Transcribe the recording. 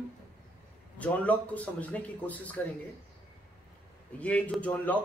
John Locke को समझने की कोशिश करेंगे। ये जो जॉन लॉक